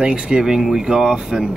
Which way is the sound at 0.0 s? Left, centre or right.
Right.